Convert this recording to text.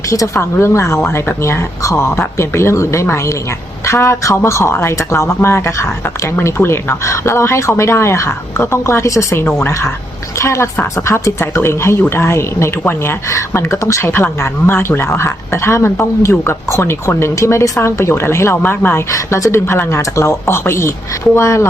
ที่จะฟังเรื่องราวอะไรแบบเนี้ยขอแบบเปลี่ยนไปเรื่องอื่นได้ไหมอะไรเงี้ย ถ้าเขามาขออะไรจากเรามากๆอะค่ะ แบบแก๊ง manipulate เนาะแล้วเราให้เขาไม่ได้อะค่ะ ก็ต้องกล้าที่จะ say no นะคะ แค่รักษาสภาพจิตใจตัวเองให้อยู่ได้ในทุกวันนี้มันก็ต้องใช้พลังงานมากอยู่แล้วอะค่ะ แต่ถ้ามันต้องอยู่กับคนอีกคนหนึ่งที่ไม่ได้สร้างประโยชน์อะไรให้เรามากมายแล้วจะดึงพลังงานจากเราออกไปอีกเพราะว่าเรา